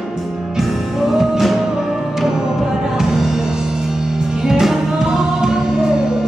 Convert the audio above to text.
Oh, but I just cannot help.